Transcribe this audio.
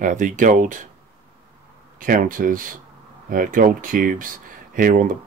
The gold counters, gold cubes here on the